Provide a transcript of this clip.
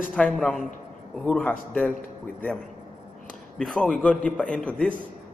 This time round, Uhuru has dealt with them. Before we go deeper into this,